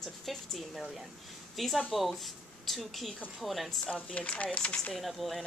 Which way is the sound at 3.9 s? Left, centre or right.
Left.